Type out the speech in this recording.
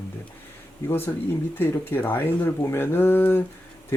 이것을 이 밑에 이렇게 라인을 보면은.